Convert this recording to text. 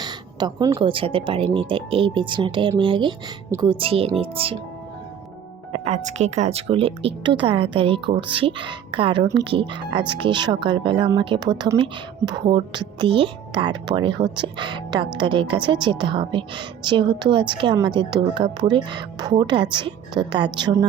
তখন গোছাতে পারিনি, তাই এই বিছানাটাই আমি আগে গুছিয়ে নিচ্ছি। আজকে কাজগুলো একটু তাড়াতাড়ি করছি, কারণ কি আজকে সকালবেলা আমাকে প্রথমে ভোট দিয়ে তারপরে হচ্ছে ডাক্তারের কাছে যেতে হবে। যেহেতু আজকে আমাদের দুর্গাপুরে ভোট আছে, তো তার জন্য।